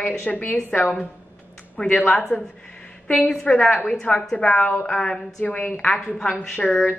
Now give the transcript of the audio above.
It should be. So we did lots of things for that. We talked about doing acupuncture.